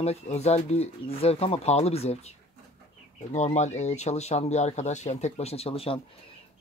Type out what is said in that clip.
Özel bir zevk ama pahalı bir zevk. Normal çalışan bir arkadaş, yani tek başına çalışan.